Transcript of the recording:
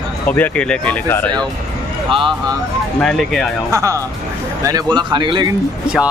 और भी अकेले अकेले खा रहा है। हाँ हाँ, मैं लेके आया हूँ। हाँ, मैंने बोला खाने के लिए, लेकिन।